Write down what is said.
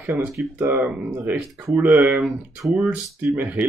Es gibt da recht coole Tools, die mir helfen.